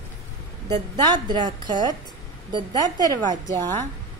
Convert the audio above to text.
ددا درخت، ددا دروازہ۔